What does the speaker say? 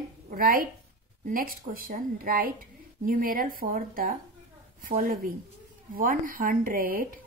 Write next question, write numeral for the following. 100.